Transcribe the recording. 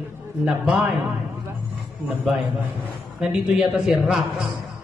Nabay. Nabay. Nandito yata si Rax.